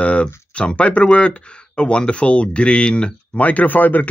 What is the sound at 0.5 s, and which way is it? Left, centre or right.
Speech, left.